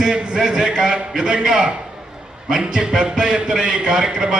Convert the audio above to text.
చేసే విధంగా మంచి పెద్ద ఎత్తున ఈ కార్యక్రమాన్ని.